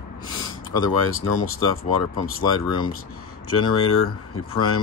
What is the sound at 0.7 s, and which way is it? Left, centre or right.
Speech, left.